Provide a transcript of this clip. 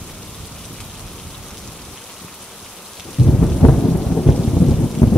(no speech)